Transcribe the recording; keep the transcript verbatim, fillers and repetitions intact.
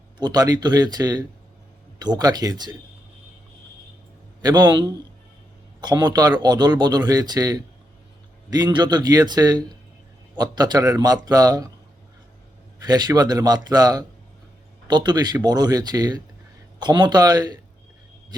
প্রতারিত হয়েছে, ধোঁকা খেয়েছে এবং ক্ষমতার অদল বদল হয়েছে। দিন যত গিয়েছে, অত্যাচারের মাত্রা, ফ্যাসিবাদের মাত্রা তত বেশি বড় হয়েছে। ক্ষমতায়।